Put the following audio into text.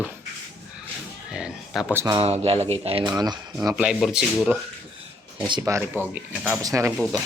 Ayan. Tapos maglalagay tayo ng ano, mga plyboard siguro. Ayan si Pare Pogi. Natapos na rin po to.